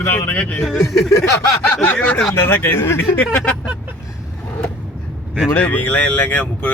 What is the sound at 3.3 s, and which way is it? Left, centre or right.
Speech, centre.